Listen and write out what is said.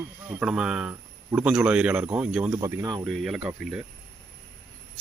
இப்போ நம்ம உடுப்பஞ்சோலை ஏரியாவில் இருக்கோம். இங்கே வந்து பார்த்திங்கன்னா ஒரு ஏலக்காய் ஃபீல்டு.